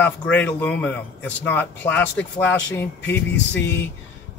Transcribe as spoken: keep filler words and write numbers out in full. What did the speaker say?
Grade aluminum. It's not plastic flashing, P V C,